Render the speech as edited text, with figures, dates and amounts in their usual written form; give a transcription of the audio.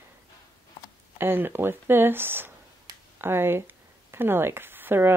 And with this, I kind of like throw